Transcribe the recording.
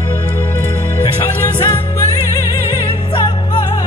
Che scioglie il sangue.